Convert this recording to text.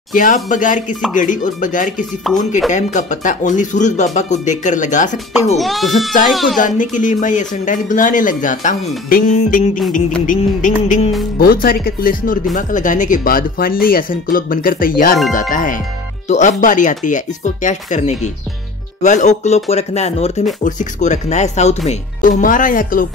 क्या आप बगैर किसी घड़ी और बगैर किसी फोन के टाइम का पता ओनली सूरज बाबा को देखकर लगा सकते हो? तो सच्चाई को जानने के लिए मैं ये सनडायल बनाने लग जाता हूँ। डिंग डिंग डिंग डिंग डिंग डिंग डिंग डिंग। बहुत सारी कैलकुलेशन और दिमाग लगाने के बाद फाइनली यह सन क्लॉक बनकर तैयार हो जाता है। तो अब बारी आती है इसको टेस्ट करने की। 12 ओ क्लॉक को रखना है नॉर्थ में और 6 को रखना है साउथ में। तो हमारा यह क्लॉक।